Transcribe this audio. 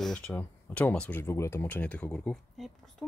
Jeszcze. A czemu ma służyć w ogóle to moczenie tych ogórków? Ja po prostu.